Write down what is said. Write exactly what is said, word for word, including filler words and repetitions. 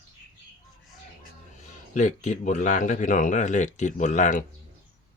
เลขติดบนรางได้อพี่น้องเด้อเลขติดบนราง